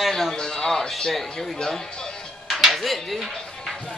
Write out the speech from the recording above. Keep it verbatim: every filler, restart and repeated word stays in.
And I was like, oh shit, here we go. That's it, dude.